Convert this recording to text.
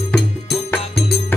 ও পাগল।